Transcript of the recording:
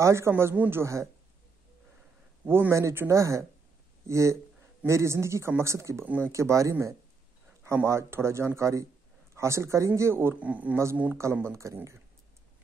आज का मजमून जो है वो मैंने चुना है, ये मेरी ज़िंदगी का मकसद के बारे में हम आज थोड़ा जानकारी हासिल करेंगे और मजमून कलमबंद करेंगे।